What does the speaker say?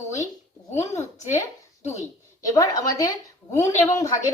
2 গুণ হচ্ছে 2। এবার আমাদের গুণ এবং ভাগের।